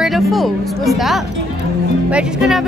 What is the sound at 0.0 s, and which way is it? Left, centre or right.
Speech, centre.